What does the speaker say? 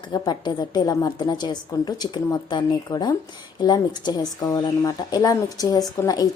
చక్కగా పట్టేటట్టు ఇలా మర్దన చేసుకుంటూ చికెన్ మొత్తాన్ని కూడా ఇలా మిక్స్ చేసుకోవాలన్నమాట. ఇలా మిక్స్ చేసుకున్న ఈ